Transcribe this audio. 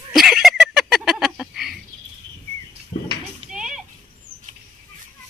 பிடிச்சிட்டு.